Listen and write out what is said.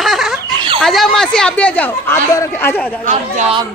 आ जाओ मासी, आप भी आ जाओ, आप दोनों आ जाओ, आ जाओ। आप जाओ।